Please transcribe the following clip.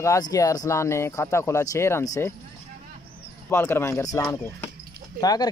आगाज किया अरसलान ने, खाता खोला 6 रन से। बॉल करवाएंगे अरसलान को, उठाकर।